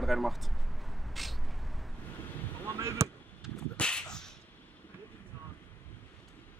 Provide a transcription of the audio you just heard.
Reinmacht.